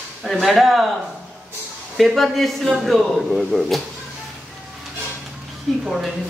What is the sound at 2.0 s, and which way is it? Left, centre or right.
A man's voice, centre.